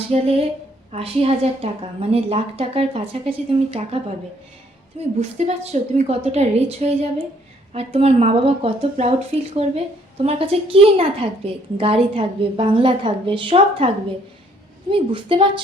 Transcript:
গেলে 80,000 টাকা, মানে লাখ টাকার কাছাকাছি তুমি টাকা পাবে। তুমি বুঝতে পারছো তুমি কতটা রিচ হয়ে যাবে? আর তোমার মা বাবা কত প্রাউড ফিল করবে। তোমার কাছে কি না থাকবে, গাড়ি থাকবে, বাংলা থাকবে, সব থাকবে। তুমি বুঝতে পারছো?